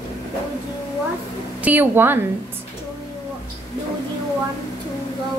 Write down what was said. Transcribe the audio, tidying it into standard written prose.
Do you want? Do you want? Do you want to go?